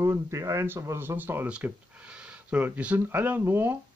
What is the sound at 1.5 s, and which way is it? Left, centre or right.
Speech, centre.